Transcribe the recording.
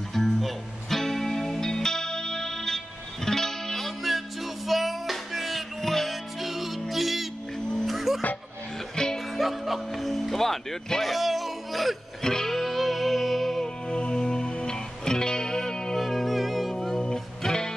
Oh. I've been too far, been way too deep. Come on, dude, play it. Oh my God.